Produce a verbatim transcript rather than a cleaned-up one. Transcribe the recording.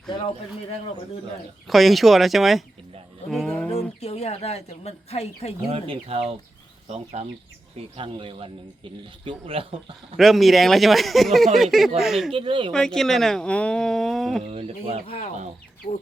แต่เราเป็นมีแรงเราก็เดินได้ คอยยังชั่วแล้วใช่ไหม กินได้เลย ตอนนี้ก็เดินเกี่ยวหญ้าได้แต่มันไข้ไข้ยืน เออกินข้าวสองสามสี่ครั้งเลยวันหนึ่งกินจุแล้ว เริ่มมีแรงแล้วใช่ไหม โอ้ยแต่ก่อนไม่กินเลย ไม่กินเลยนะอ๋อ เออนึกว่าเปล่า